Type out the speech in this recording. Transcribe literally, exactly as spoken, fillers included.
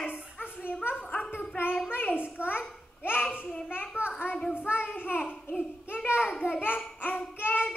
As we move on to primary school, let's remember all the fun we had in kindergarten and.